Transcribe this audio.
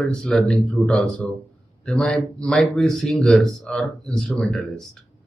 Learning flute also. They might be singers or instrumentalists.